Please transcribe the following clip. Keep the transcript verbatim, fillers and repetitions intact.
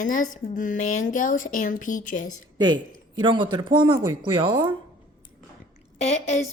Bananas, mangoes, and peaches. 네, 이런 것들을 포함하고 있고요. It is.